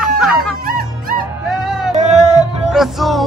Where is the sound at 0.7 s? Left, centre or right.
Right.